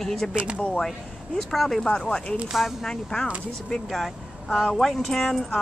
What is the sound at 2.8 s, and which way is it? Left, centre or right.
Speech, centre.